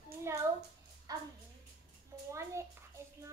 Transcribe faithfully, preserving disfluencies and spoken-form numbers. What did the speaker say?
No, um, Moana is not.